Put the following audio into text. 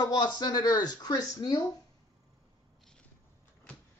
Ottawa Senators, Chris Neal.